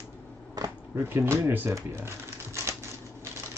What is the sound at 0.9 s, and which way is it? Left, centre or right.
Speech, right.